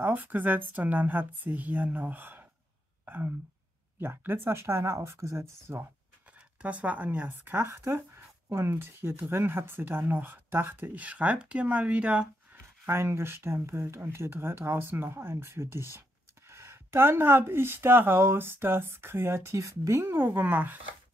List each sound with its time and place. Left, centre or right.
0.0 s speech: right
6.6 s speech: centre
12.8 s speech: right